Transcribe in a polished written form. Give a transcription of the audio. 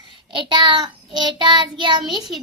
এটা আজকে আমি।